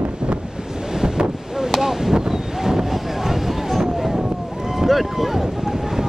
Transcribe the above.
There we go. Good, cool.